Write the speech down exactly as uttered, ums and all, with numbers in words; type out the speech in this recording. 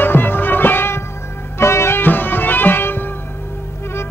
(no speech)